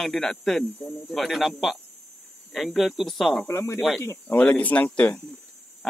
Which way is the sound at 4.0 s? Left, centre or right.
Left.